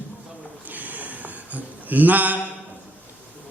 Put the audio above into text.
На.